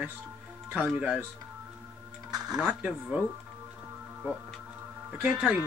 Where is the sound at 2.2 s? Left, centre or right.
Right.